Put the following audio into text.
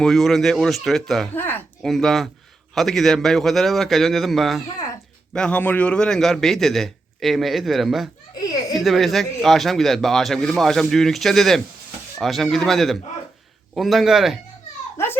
Yoğuran diye uğraştırıyor da. Ha. Ondan hadi gidelim ben o kadar evvel geliyorum dedim ben. Ha. Ben hamur yoğuruveren gar bey dedi. Eğme et veren ben. İyi, Bir de versek akşam gider. Ben akşam gideyim, akşam düğünü gideceğim dedim. Akşam gideyim dedim. Ondan gari. Nasıl?